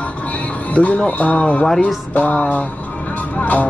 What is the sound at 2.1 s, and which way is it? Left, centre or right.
Music, left.